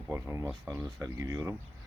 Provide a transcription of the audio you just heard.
Performanslarını sergiliyorum.